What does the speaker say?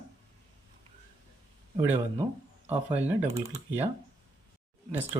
ഇവിടെ വന്നു. ആ ഫയലിനെ ഡബിൾ ക്ലിക്ക് ചെയ്യാം. നെക്സ്റ്റ്.